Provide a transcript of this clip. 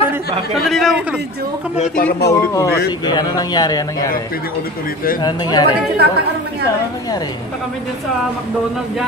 Sandali lang, huwag ka Para maulit-ulit. Oo, sige, ano nangyari? Ano nangyari? Para pwedeng ulit-ulitin. Ano nangyari? Dumating si Tatang, anong nangyari? Ano nangyari? Punta kami dyan sa McDonald's dyan.